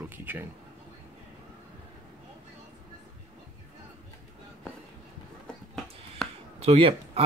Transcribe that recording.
Keychain. So yeah,